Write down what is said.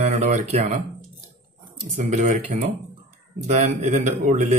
ഞാനിവിടെ വരയ്ക്കുകയാണ്, സിമ്പിൾ വരയ്ക്കുന്നു. Then ഇതിന്റെ ഉള്ളിലേക്ക്.